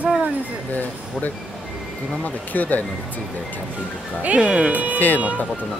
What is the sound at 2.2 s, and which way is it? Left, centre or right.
Speech, left.